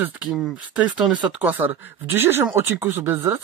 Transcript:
Wszystkim, z tej strony Sadquasar. W dzisiejszym odcinku sobie.